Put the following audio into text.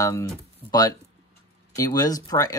But it was